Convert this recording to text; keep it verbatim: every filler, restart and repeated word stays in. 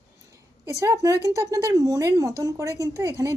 এছাড়া আপনারা কিন্তু আপনাদের মনের মতন করে কিন্তু এখানে।